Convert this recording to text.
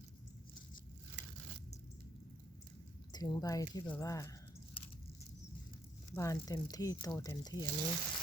ถึงใบที่แบบว่า บานเต็มที่โตเต็มที่อันนี้